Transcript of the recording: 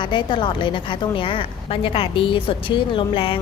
ได้ตลอดเลยนะคะ ตรงเนี้ยบรรยากาศดีสดชื่นลมแรง